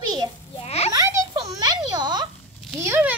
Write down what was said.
Yes? Reminding from menu. Do you